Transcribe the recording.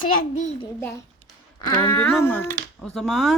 Sıcak değil be. Dondurma mı? O zaman.